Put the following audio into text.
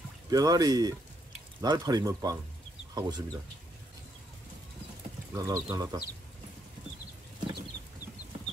병아리 날파리 먹방 하고 있습니다. 날랐다.